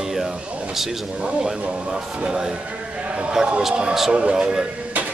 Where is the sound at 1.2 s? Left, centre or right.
Centre.